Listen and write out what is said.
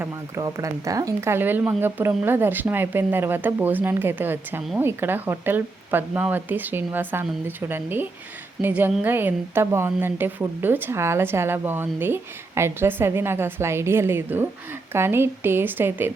మాకు లోపలంతా. ఇంకా అలివేలు మంగాపురంలో దర్శనం అయిపోయిన తర్వాత భోజనానికి అయితే వచ్చాము. ఇక్కడ హోటల్ పద్మావతి శ్రీనివాస అని ఉంది చూడండి. నిజంగా ఎంత బాగుందంటే ఫుడ్ చాలా చాలా బాగుంది. అడ్రస్ అది నాకు అసలు ఐడియా లేదు, కానీ టేస్ట్ అయితే.